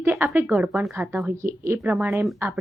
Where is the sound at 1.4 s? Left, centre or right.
Right.